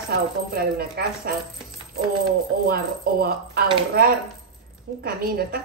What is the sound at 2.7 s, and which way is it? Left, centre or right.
Speech, right.